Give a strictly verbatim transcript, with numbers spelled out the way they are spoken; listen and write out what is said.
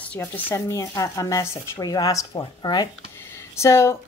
You have to send me a, a message where you ask for it, all right? So